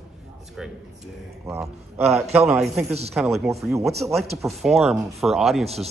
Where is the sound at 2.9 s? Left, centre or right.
Right.